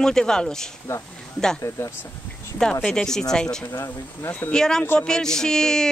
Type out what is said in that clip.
Multe valuri. Da. Da. Pedeapsă. Da, pedepsiți aici. Eram copil și